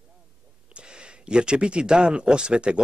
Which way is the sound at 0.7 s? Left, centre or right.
Right.